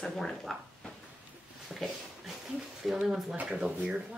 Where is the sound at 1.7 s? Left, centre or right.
Centre.